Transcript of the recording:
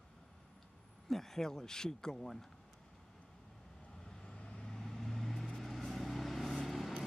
The hell is she going?